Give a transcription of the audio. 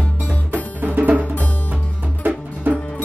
(no speech)